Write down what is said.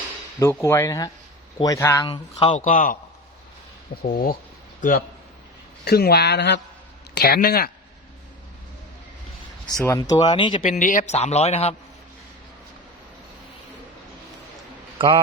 ดูกลวยนะฮะ กลวยทางเข้าก็ โอ้โห เกือบ ครึ่งวานะครับ แขนหนึ่งอะ่ะ ส่วนตัวนี้จะเป็น DF 300นะครับ ก็